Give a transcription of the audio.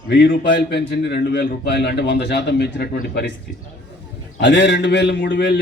1000 రూపాయలు పెన్షన్ 2000 రూపాయలు అంటే 100% పెంచినటువంటి పరిస్థితి. అదే 2000 3000.